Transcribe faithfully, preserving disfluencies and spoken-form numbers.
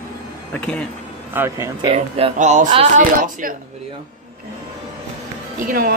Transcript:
I can't. I can't tell. Here, go. I'll also see it. I'll see it in the video. Okay. You gonna watch?